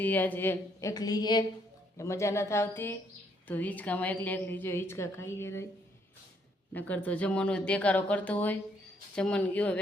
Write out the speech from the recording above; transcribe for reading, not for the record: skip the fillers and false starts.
આજે એકલી છે એટલે મજા નથી આવતી, તો હિંચકામાં એકલી એકલી જો હિંચકા ખાઈ રહી, નકર તો જમવાનો દેકારો કરતો હોય. જમન ગયો.